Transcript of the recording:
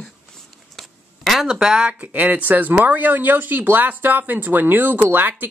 And the back, and it says Mario and Yoshi blast off into a new galactic